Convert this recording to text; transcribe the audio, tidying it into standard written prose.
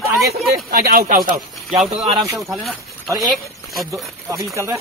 आगे आगे, out out out, ये आउट आराम से उठा लेना। और एक और दो, अभी चल रहा है।